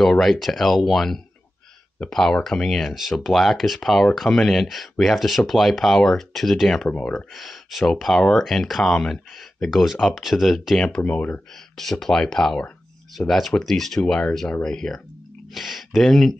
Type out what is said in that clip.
Go right to L1, the power coming in. So black is power coming in. We have to supply power to the damper motor. So power and common that goes up to the damper motor to supply power. So that's what these two wires are right here. Then